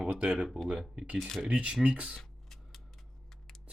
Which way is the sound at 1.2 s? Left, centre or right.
Centre.